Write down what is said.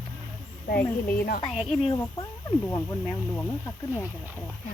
แตกอีหลีเนาะ แตกอีหลีเขาบอกว่าดวงคนแมวดวงคักขึ้นแน่จ้ะว่า